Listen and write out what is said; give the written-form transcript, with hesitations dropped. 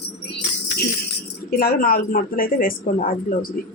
ఇలాగ 4 మడతలు అయితే వేసుకోండి ఆది బ్లౌజ్ని.